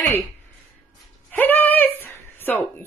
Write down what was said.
Hey guys! So